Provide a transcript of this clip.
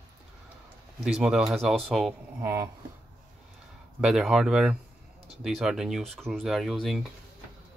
This model has also better hardware. So these are the new screws they are using.